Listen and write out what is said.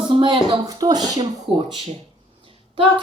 З медом, хто з чим хоче. Так.